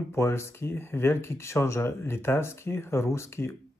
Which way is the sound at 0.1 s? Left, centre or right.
Left.